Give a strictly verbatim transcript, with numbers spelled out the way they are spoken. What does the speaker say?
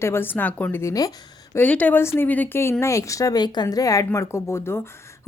ವೆಜಿಟೇಬಲ್ಸ್ನ ಹಾಕ್ಕೊಂಡಿದ್ದೀನಿ. ವೆಜಿಟೇಬಲ್ಸ್ ನೀವು ಇದಕ್ಕೆ ಇನ್ನೂ ಎಕ್ಸ್ಟ್ರಾ ಬೇಕಂದರೆ ಆ್ಯಡ್ ಮಾಡ್ಕೋಬೋದು.